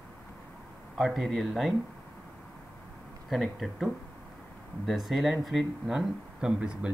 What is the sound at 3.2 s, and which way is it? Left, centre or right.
Speech, centre.